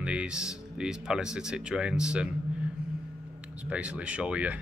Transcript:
These parasitic drains, and it's basically show you.